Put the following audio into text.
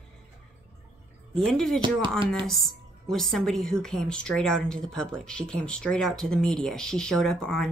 The individual on this was somebody who came straight out into the public. She came straight out to the media. She showed up on